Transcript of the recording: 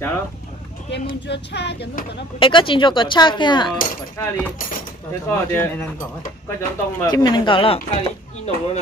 Ê có chuyện cho có cha kia. Chứ mình gọi là.